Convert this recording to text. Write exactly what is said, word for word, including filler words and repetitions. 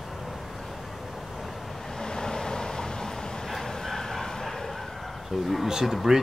So you, you see the bridge.